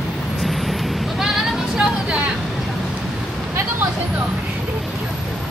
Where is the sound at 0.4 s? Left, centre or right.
Centre.